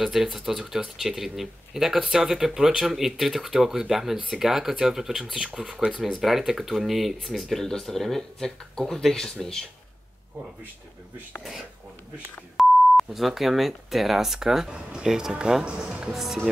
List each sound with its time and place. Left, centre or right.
0.0 s speech: centre
12.5 s speech: centre
14.7 s speech: centre